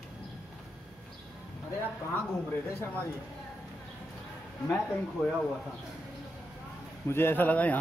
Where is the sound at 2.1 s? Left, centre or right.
Left.